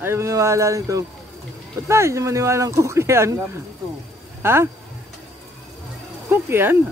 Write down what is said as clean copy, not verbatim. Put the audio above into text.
Ayaw maniwala nito. Ba't tayo niyo maniwala ng Coke yan? Ha? Coke yan?